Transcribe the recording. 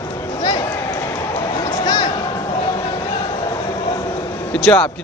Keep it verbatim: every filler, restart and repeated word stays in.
Jose, how much time? Good job. Good.